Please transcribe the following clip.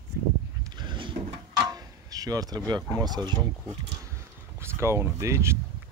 Și eu ar trebui acum să ajung cu scaunul de aici.